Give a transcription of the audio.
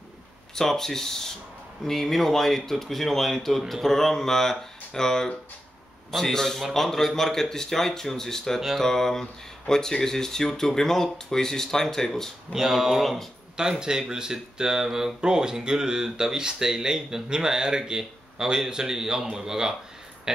Saab siis nii minu mainitud kui sinu mainitud programme siis Android Marketist ja iTunesist, et otsige siis YouTube Remote või siis Timetables. Ja Olemas. Timetablesit proovisin küll, ta vist ei leidnud nime järgi, aga see oli ammu juba ka.